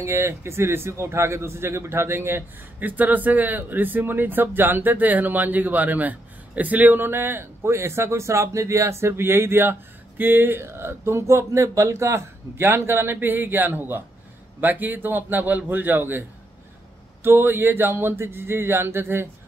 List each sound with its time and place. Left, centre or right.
0.0 s a man's voice: right